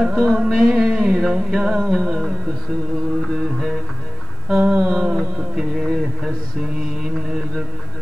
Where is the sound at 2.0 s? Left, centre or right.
Centre.